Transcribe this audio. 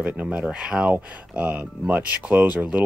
Of it, no matter how much clothes or little.